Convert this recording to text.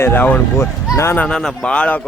રાવણપુર નાના નાના બાળકો.